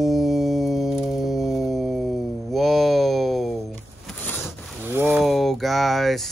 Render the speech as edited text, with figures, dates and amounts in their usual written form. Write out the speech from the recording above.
Whoa. Whoa, guys.